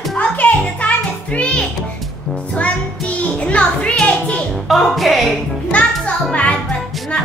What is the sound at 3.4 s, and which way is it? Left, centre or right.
Music, centre.